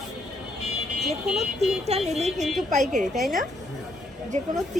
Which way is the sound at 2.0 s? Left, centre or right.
Right.